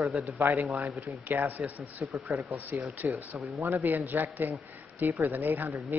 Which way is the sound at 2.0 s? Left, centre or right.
Right.